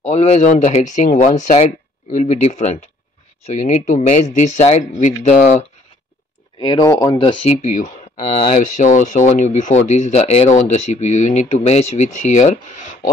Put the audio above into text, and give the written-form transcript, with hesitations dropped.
Always on the heatsink one side will be different, so you need to match this side with the arrow on the CPU. I have shown you before, this is the arrow on the CPU. You need to match with here.